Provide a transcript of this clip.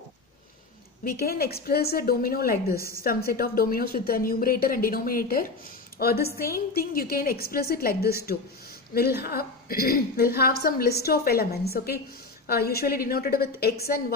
We can express a domino like this, some set of dominoes with a numerator and denominator, or the same thing you can express it like this too. We'll have some list of elements, okay, usually denoted with x and